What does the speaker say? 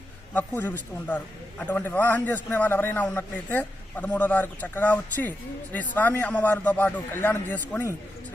మక్కువ చూపిస్తూ ఉంటారు. అటువంటి వివాహం చేసుకునే వాళ్ళు ఎవరైనా ఉన్నట్లయితే 13వ తారీఖు చక్కగా వచ్చి శ్రీ స్వామి అమ్మవారితో పాటు కళ్యాణం చేసుకొని.